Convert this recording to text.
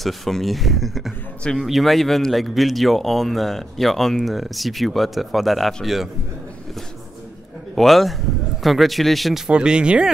For me. So you might even like build your own CPUBot for that after. Yeah. Well, congratulations for being here.